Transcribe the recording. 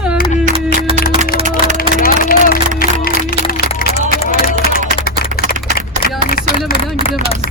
Yani söylemeden gidemez.